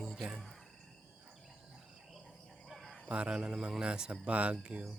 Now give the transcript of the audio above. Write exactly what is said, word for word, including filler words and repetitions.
Dyan. Para na namang nasa Baguio.